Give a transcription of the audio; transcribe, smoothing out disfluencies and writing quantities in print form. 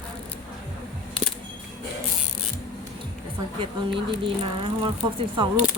สังเกตตรงนี้ดีๆนะพอมันครบ 12 ลูก